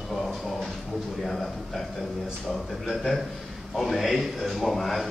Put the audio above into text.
A motorjává tudták tenni ezt a területet, amely ma már